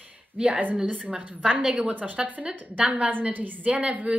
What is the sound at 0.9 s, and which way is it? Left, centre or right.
A woman's voice, right.